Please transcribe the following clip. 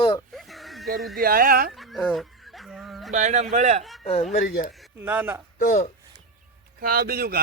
ગરુદી આયા. બાયણામ વળ્યા. મરી ગયા? ના ના. તો? ખા બીજું.